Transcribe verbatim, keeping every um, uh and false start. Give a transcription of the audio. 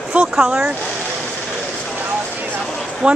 Full color.